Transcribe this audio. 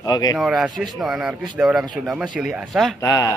No rasis, no anarkis, da orang Sunda mah silih asah. Tah.